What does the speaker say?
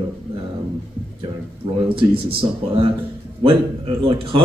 You know, royalties and stuff like that. When like.